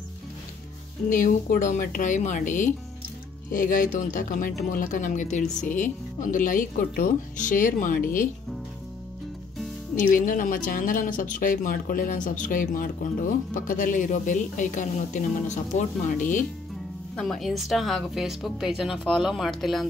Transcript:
ನೀವು ಕೂಡ ಒಮ್ಮೆ ಟ್ರೈ ಮಾಡಿ ಹೇಗಾಯಿತು ಅಂತ ಕಮೆಂಟ್ ಮೂಲಕ ನಮಗೆ ತಿಳಿಸಿ. ಒಂದು ಲೈಕ್ ಕೊಟ್ಟು ಶೇರ್ ಮಾಡಿ. ನೀವಿನ್ನೂ ನಮ್ಮ ಚಾನಲನ್ನು ಸಬ್ಸ್ಕ್ರೈಬ್ ಮಾಡ್ಕೊಳ್ಳಿಲ್ಲ, ಸಬ್ಸ್ಕ್ರೈಬ್ ಮಾಡಿಕೊಂಡು ಪಕ್ಕದಲ್ಲೇ ಇರೋ ಬೆಲ್ ಐಕಾನನ್ನು ಒತ್ತಿ ನಮ್ಮನ್ನು ಸಪೋರ್ಟ್ ಮಾಡಿ. ನಮ್ಮ ಇನ್ಸ್ಟಾ ಹಾಗೂ ಫೇಸ್ಬುಕ್ ಪೇಜನ್ನು ಫಾಲೋ ಮಾಡ್ತಿಲ್ಲ.